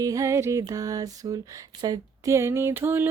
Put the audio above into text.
హరిదాసులు సత్యనిధులు.